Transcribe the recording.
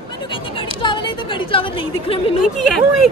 मैंने कहते कढ़ी चावल है तो कढ़ी चावल नहीं दिख रहे मैनू। की है?